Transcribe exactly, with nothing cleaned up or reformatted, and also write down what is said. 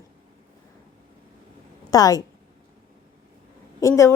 தாய். இந்த.